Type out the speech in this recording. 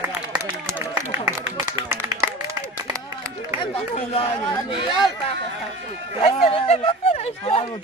Nem.